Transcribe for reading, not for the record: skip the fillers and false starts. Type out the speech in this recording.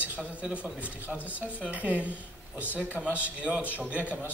שיחת הטלפון בפתיחת הספר, עושה כמה שגיאות, שוגה כמה.